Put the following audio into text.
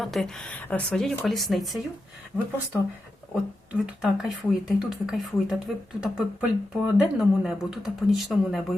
Своєю колісницею. Ви просто от ви тут кайфуєте, і тут ви кайфуєте, от ви тут по денному небу, тут по нічному небу.